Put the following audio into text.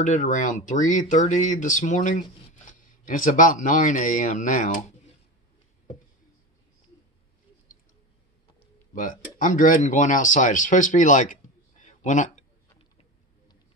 Around 3:30 this morning, and it's about 9 a.m. now. But I'm dreading going outside. It's supposed to be like when I